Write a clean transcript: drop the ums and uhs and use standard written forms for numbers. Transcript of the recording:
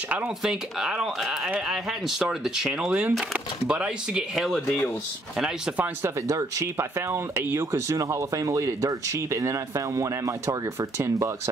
I hadn't started the channel then, but I used to get hella deals, and I used to find stuff at dirt cheap. I found a Yokozuna Hall of Fame Elite at dirt cheap, and then I found one at my Target for 10 bucks.